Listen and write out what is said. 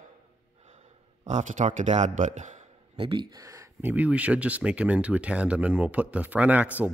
I'll have to talk to Dad, but maybe we should just make them into a tandem and we'll put the front axle